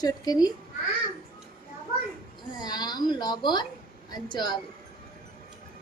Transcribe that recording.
চটকানি, আম, লবণ আর জল।